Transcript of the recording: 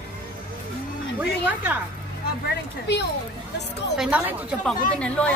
Where you work at? Burlington. Let's go. Phải nói là chụp bọc của tên này luôn.